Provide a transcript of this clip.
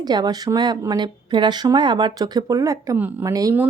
যাওয়ার সময় মানে ফেরার সময় আবার চোখে পড়লো একটা, মানে এই।